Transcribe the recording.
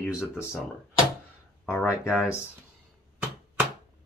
Use it this summer. All right, guys.